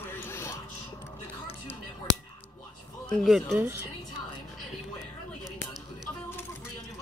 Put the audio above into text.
Get this.